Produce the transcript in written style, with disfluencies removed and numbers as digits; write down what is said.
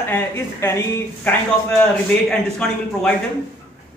Is any kind of rebate and discount you will provide them?